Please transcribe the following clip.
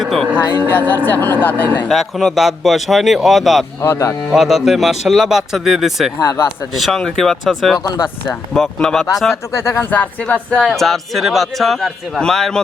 তো? হ্যাঁ, India jersey, এখনো দাঁতাই নাই। এখনো দাঁত বয়স হয়নি, অদাঁত। অদাঁত। অদাঁতে মার্শাল্লাহ বাচ্চা দিয়ে দিছে। হ্যাঁ, বাচ্চা দিছে। সঙ্গে কি বাচ্চা আছে? বকন বাচ্চা। বকনা বাচ্চা। বাচ্চাটুকু দেখেন, জার্সি বাচ্চা। জার্সির বাচ্চা, জার্সি বাচ্চা। মায়ের মতো।